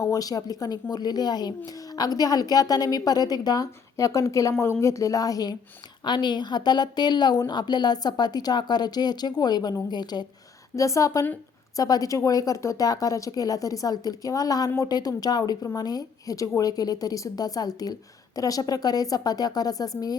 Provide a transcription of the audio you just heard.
मऊ अशी आपली कणिक मुरलेली आहे. अगदी हलक्या हाताने मी परत एकदा या कणकेला मळून घेतलेला आहे आणि हाताला तेल लावून आपल्याला चपातीच्या आकाराचे ह्याचे गोळे बनवून घ्यायचे आहेत. जसं आपण चपातीचे गोळे करतो त्या आकाराचे केला तरी चालतील किंवा लहान मोठे तुमच्या आवडीप्रमाणे ह्याचे गोळे केले तरीसुद्धा चालतील. तर अशा प्रकारे चपाती आकाराचाच मी.